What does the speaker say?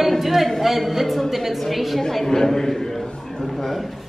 Do a little demonstration, I think. Okay.